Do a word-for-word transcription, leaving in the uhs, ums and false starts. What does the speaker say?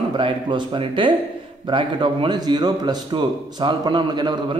Bracket close பண்ணிவிட்டு bracket open பண்ணி zero plus two solve பண்ணால் நம்மளுக்கு என்ன வருது பாருங்க.